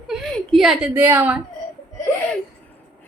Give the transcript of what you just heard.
কি আছে দে আমার।